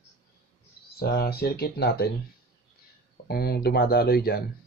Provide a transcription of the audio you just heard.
Sa circuit natin, ang dumadaloy dyan.